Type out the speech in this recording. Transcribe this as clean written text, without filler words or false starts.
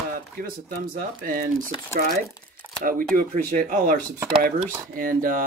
Give us a thumbs up and subscribe. We do appreciate all our subscribers, and